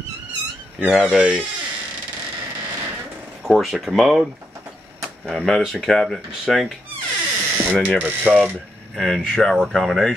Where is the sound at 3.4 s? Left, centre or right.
Centre.